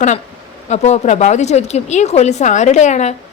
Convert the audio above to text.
അപ്പോൾ പ്രഭാവതി ചോദിക്കും, ഈ കൊലുസ് ആരുടെയാണ്?